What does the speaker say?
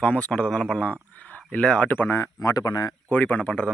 Farm house பண்ணுறதா இருந்தாலும் பண்ணலாம். இல்லை ஆட்டு பண்ணை, மாட்டு பண்ணை, கோழி பண்ணை பண்ணுறதா.